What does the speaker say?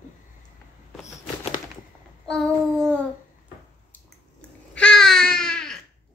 Oh. Ha.